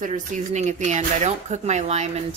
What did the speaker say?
Consider seasoning at the end. I don't cook my lime.